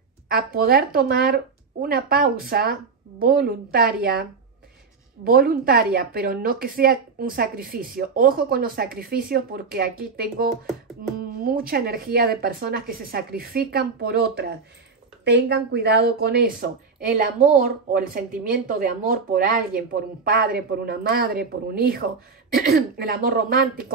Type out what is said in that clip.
A poder tomar una pausa voluntaria, voluntaria, pero no que sea un sacrificio. Ojo con los sacrificios, porque aquí tengo mucha energía de personas que se sacrifican por otras. Tengan cuidado con eso. El amor o el sentimiento de amor por alguien, por un padre, por una madre, por un hijo, el amor romántico.